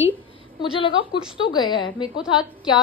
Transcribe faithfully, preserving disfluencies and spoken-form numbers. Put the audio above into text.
मुझे लगा कुछ तो गया है, मेरे को था क्या।